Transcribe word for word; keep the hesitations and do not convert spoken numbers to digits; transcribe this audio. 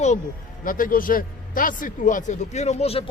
Dlatego, że ta sytuacja dopiero może